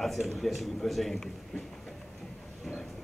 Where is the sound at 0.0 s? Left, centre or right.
Centre.